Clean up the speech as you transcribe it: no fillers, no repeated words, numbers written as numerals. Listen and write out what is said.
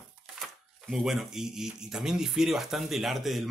Muy bueno. Y también difiere bastante el arte del